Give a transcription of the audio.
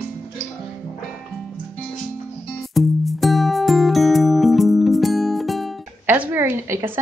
As we are in Ekasembo